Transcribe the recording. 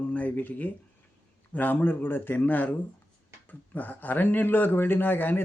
ఉన్నాయి వీటికి. బ్రాహ్మణులు కూడా తిన్నారు. అరణ్యంలోకి వెళ్ళినా కానీ.